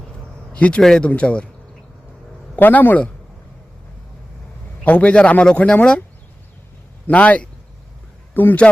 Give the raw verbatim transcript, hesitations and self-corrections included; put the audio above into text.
हीच वेळ आहे तुमच्यावर. कोणामुळं? अहुपेच्या रामा लोखंड्यामुळं नाही, तुमच्या.